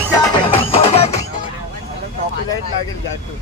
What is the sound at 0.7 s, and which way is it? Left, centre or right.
Music, left.